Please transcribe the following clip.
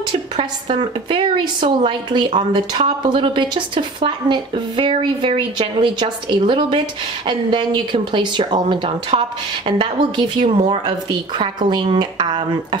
To press them very so lightly on the top a little bit, just to flatten it very, very gently, just a little bit, and then you can place your almond on top, and that will give you more of the crackling